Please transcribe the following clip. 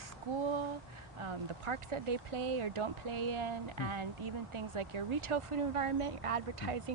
School, the parks that they play or don't play in, and even things like your retail food environment, your advertising.